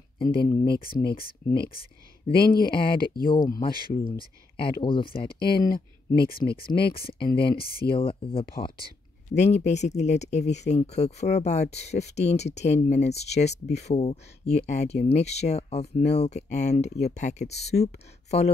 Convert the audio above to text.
And then mix, mix, mix. Then you add your mushrooms. Add all of that in, mix, mix, mix, and then seal the pot. Then you basically let everything cook for about 15 to 10 minutes just before you add your mixture of milk and your packet soup. Follow.